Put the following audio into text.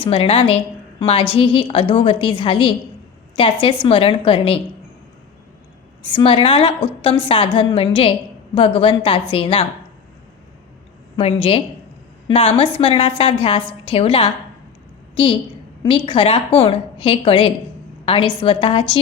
स्मरणाने माझी ही अधोगती झाली त्याचे स्मरण करणे. स्मरणाला उत्तम साधन म्हणजे भगवंताचे नाव. म्हणजे नामस्मरणाचा ध्यास ठेवला की मी खरा कोण हे कळेल आणि स्वतःची.